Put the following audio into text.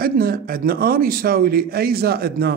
عندنا R يساوي لي A زائد.